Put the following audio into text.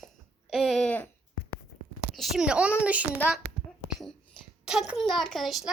Şimdi onun dışında takımda arkadaşlar.